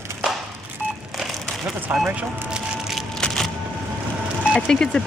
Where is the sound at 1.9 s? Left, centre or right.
Right.